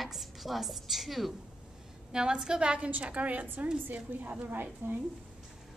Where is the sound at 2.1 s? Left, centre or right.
Centre; by 4.3 s right.